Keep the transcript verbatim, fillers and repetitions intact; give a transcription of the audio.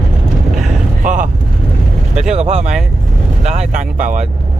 พ่อ ไปเที่ยวกับพ่อไหม แล้วให้ตังค์เปล่าอ่ะ